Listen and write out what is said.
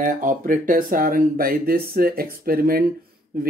Operators are, and by this experiment.